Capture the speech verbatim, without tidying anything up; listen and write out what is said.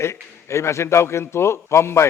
এই মেশিনটাও কিন্তু কম্বাইন।